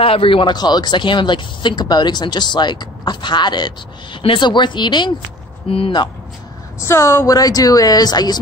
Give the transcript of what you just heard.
You want to call it, because I can't even like think about it because I'm just like, I've had it. And is it worth eating? No. So what I do is I use